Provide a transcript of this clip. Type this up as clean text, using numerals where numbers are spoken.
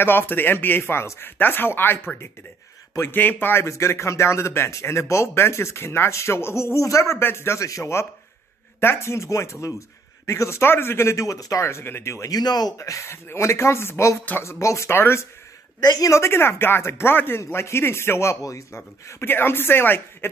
Off to the NBA Finals. That's how I predicted it. But Game 5 is going to come down to the bench. And if both benches cannot show up, whoever bench doesn't show up, that team's going to lose. Because the starters are going to do what the starters are going to do. And you know, when it comes to both starters, they can have guys like Brogdon, like he didn't show up. Well, he's not. But yeah, I'm just saying, like, if